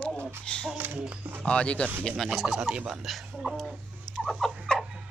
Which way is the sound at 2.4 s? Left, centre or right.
Centre.